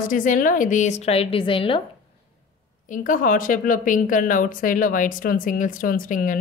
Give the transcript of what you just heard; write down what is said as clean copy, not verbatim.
డిజైన్లో, ఇది స్ట్రైట్ డిజైన్లో, ఇంకా హార్ట్ షేప్లో pink and out సైడ్లో white stone single stones ring అండి.